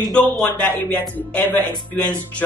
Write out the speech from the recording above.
You don't want that area to ever experience